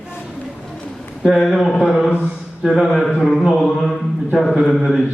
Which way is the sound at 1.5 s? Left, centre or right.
Centre.